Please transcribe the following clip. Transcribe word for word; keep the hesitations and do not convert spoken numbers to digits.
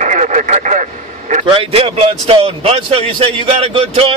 Right there, Bloodstone. Bloodstone, you say you got a good toy?